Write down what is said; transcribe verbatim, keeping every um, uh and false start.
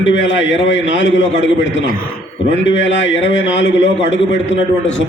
రెండు వేల ఇరవై నాలుగులోకి అడుగు పెడుతున్నాం. రెండు వేల ఇరవై నాలుగులోకి అడుగు పెడుతున్నటువంటి శుభ.